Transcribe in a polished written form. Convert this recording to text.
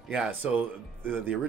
Yeah, so the